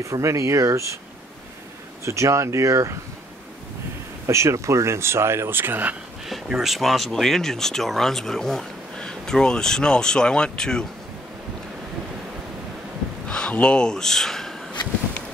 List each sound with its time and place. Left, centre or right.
0.0 s speech: right
2.0 s speech: right
4.3 s speech: right
6.2 s speech: centre
13.3 s speech: centre